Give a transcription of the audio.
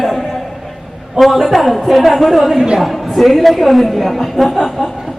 ഓ, അകത്താണ് ചേട്ടൻ. അങ്ങോട്ട് വന്നിട്ടില്ല, സ്റ്റേജിലേക്ക് വന്നിട്ടില്ല.